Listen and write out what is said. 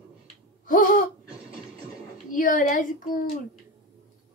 Oh, yo, that's cool.